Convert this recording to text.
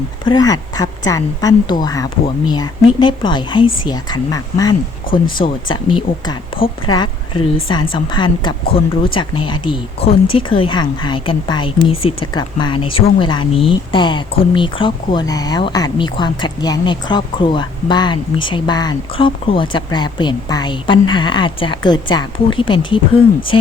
พฤหัสทับจันทร์ปั้นตัวหาผัวเมีย มิได้ปล่อยให้เสียขันหมากมั่น คนโสดจะมีโอกาสพบรัก หรือสานสัมพันธ์กับคนรู้จักในอดีต คนที่เคยห่างหายกันไป มีสิทธิ์จะกลับมาในช่วงเวลานี้ แต่คนมีครอบครัวแล้วอาจมีความขัดแย้งในครอบครัว บ้านมิใช่บ้าน ครอบครัวจะแปรเปลี่ยนไป ปัญหาอาจจะเกิดจากผู้ที่เป็นที่พึ่งเช่น